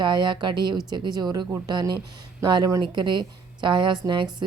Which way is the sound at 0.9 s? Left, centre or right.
Right.